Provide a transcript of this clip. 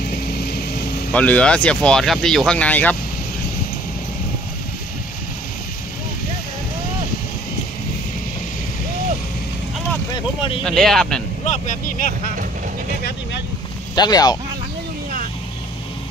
ก็เหลือเสี่ยฟอร์ดครับที่อยู่ข้างในครับ รอบแบบผมมาดี นั่นเด้ครับนั่น รอบแบบนี้แม่ค่ะนี่แม่แบบนี้แม่ จักแล้ว หลังอยู่นี่นะ